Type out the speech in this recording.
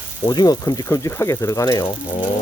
오징어 큼직큼직하게 들어가네요.